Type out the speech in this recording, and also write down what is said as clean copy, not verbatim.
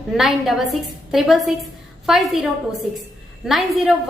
9666665026 90.